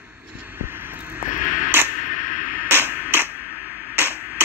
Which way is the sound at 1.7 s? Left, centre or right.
Right.